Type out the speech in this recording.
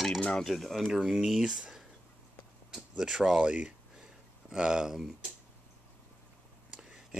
Be mounted underneath the trolley.